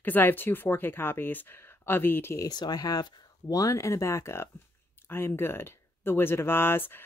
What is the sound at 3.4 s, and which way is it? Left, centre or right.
Speech, left.